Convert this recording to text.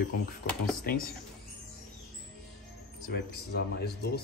Ver como que ficou a consistência. Você vai precisar mais doce.